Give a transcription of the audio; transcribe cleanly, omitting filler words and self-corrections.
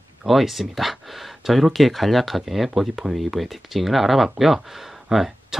있습니다. 자, 이렇게 간략하게 버디폰 웨이브의 특징을 알아봤고요.